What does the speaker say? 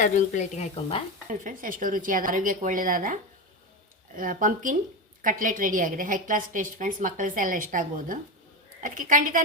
Serving ಪ್ಲೇಟಿಗೆ ಹಾಕೊಂಬ friends. ಎಷ್ಟೋ ರುಚಿಯಾದ, ಆರೋಗ್ಯಕ್ಕೆ ಒಳ್ಳೆಯದಾದ ಪಂಪ್ಕಿನ್ ಕಟ್ಲೆಟ್ ರೆಡಿಯಾಗಿದೆ. High class taste friends, ಮಕ್ಕಳಿಗೆ ಸಹ ಎಲ್ಲ ಇಷ್ಟ ಆಗ್ಬೋದು. ಅದಕ್ಕೆ ಖಂಡಿತ.